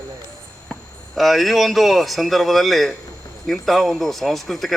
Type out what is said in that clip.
ಈ ಒಂದು ಸಂದರ್ಭದಲ್ಲಿ ಇಂತಹ ಒಂದು ಸಾಂಸ್ಕೃತಿಕ.